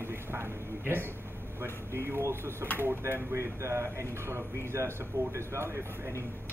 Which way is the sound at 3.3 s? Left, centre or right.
Right.